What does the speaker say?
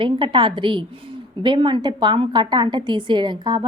వెంకటాద్రి, వెం అంటే పాము, కట అంటే తీసేయడం. కాబట్టి.